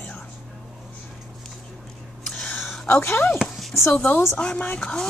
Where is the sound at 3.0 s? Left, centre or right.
Left.